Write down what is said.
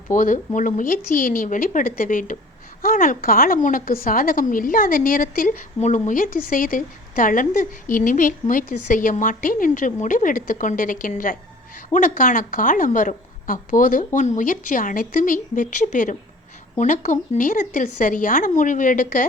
அப்போது முழு முயற்சியை நீ வெளிப்படுத்த வேண்டும். ஆனால் காலம் உனக்கு சாதகம் இல்லாத நேரத்தில் முழு முயற்சி செய்து தளர்ந்து இனிமேல் முயற்சி செய்ய மாட்டேன் என்று முடிவு எடுத்து கொண்டிருக்கின்றாய். உனக்கான காலம் வரும். அப்போது உன் முயற்சி அனைத்துமே வெற்றி பெறும். உனக்கும் நேரத்தில் சரியான முடிவு எடுக்க.